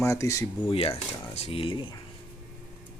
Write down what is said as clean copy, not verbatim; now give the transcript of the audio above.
Kamatis, sibuyas, saka sili.